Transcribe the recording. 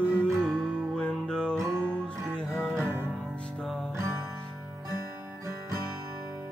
Windows behind the stars.